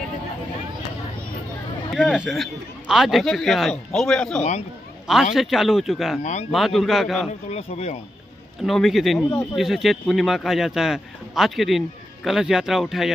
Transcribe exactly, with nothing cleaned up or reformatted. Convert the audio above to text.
आज देख सकते हैं, आज आज से चालू हो चुका है माँ दुर्गा का नवमी के दिन, जिसे चैत पूर्णिमा कहा जाता है। आज के दिन कलश यात्रा उठाई।